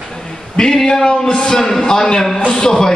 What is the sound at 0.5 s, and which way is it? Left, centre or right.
A man's voice, left.